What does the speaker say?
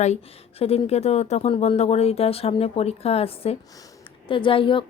সেদিনকে তো তখন বন্ধ করে দিতে হয়, সামনে পরীক্ষা আসছে। তো যাই হোক।